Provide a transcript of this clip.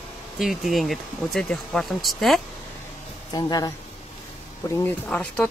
DVD-г ингээд үзээд явах боломжтой. За, энэ дараа бүр ингээд оролтууд.